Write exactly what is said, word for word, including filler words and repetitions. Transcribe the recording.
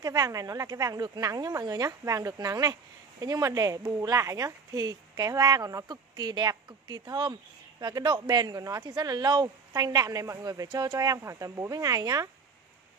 Cái vàng này nó là cái vàng được nắng nhá mọi người nhá, vàng được nắng này. Thế nhưng mà để bù lại nhá thì cái hoa của nó cực kỳ đẹp, cực kỳ thơm. Và cái độ bền của nó thì rất là lâu. Thanh đạm này mọi người phải chơi cho em khoảng tầm bốn mươi ngày nhá.